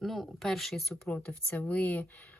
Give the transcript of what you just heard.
Ну, перший супротив — це ви.